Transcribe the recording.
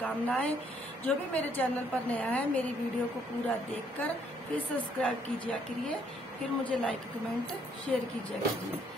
कामनाएं। जो भी मेरे चैनल पर नया है, मेरी वीडियो को पूरा देखकर फिर सब्सक्राइब कीजिए करिए, फिर मुझे like comment share कीजिए।